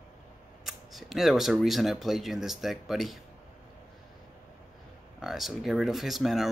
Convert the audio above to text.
See, I knew there was a reason I played you in this deck, buddy. Alright, so we get rid of his mana